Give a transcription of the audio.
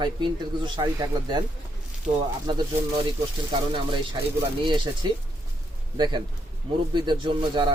ভাই প্রিন্টের কিছু শাড়ি থাকলে দেন। তো আপনাদের জন্য রিকোয়েস্টের কারণে আমরা এই শাড়িগুলো নিয়ে এসেছি। দেখেন মুরব্বীদের জন্য যারা